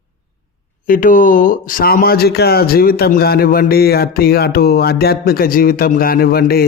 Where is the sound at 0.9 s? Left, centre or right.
Left.